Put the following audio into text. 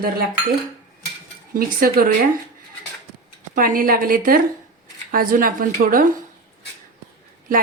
लागते. मिक्स करूया. पाणी लागले तर अजून आपण थोडं.